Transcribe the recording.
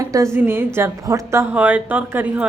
একটা জিনিস যার ভর্তা হয়, তরকারি হয়।